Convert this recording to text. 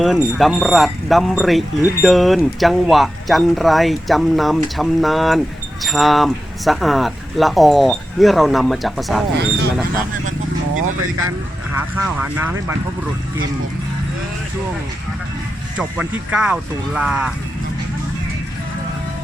นดำรัสดำริหรือเดิน จังหวะ จันไร จำนำชำนาญ ชาม สะอาด ละออ นี่เรานำมาจากภาษาเขมรทั้งนั้นนะครับ อ๋อเป็นการหาข้าวหาน้ำให้บรรพบุรุษกิน ช่วง จบวันที่ 9 ตุลา